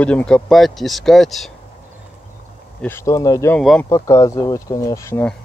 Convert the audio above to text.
Будем копать, искать. И что найдём, вам показывать, конечно.